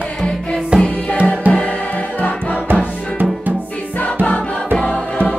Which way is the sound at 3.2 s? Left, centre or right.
Right.